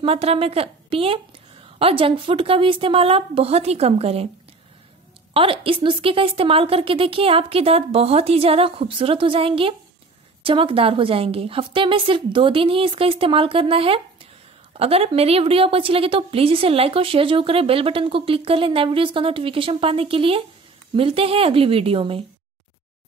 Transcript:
मात्रा में पिएं और जंक फूड का भी इस्तेमाल आप बहुत ही कम करें। और इस नुस्खे का इस्तेमाल करके देखिए, आपके दांत बहुत ही ज़्यादा खूबसूरत हो जाएंगे, चमकदार हो जाएंगे। हफ्ते में सिर्फ 2 दिन ही इसका इस्तेमाल करना है। अगर मेरी ये वीडियो आपको अच्छी लगे तो प्लीज़ इसे लाइक और शेयर जरूर करें। बेल बटन को क्लिक कर लें नए वीडियोस का नोटिफिकेशन पाने के लिए। मिलते हैं अगली वीडियो में।